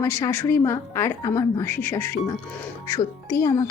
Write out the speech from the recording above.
আমার শাশুড়ি মা আর আমার মাসি শাশুড়ি মা সত্যিই আমাকে।